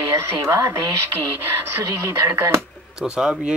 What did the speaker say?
यह सेवा देश की सुरीली धड़कन। तो साहब ये।